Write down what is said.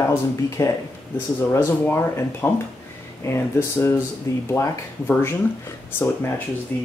1000BK. This is a reservoir and pump, and this is the black version, so it matches the